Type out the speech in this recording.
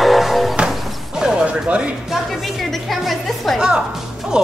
Hello, everybody. Dr. Beaker, the camera is this way. Ah, hello.